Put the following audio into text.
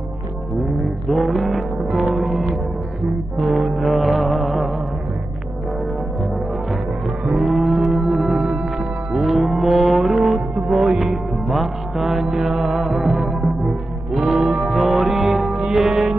u boji tvojih sutona. Tu u moru tvojih maštanja, u zori.